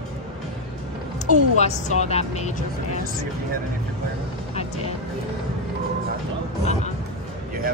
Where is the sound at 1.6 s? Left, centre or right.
Centre.